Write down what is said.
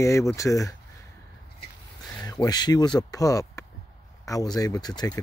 Able to, when she was a pup, I was able to take her.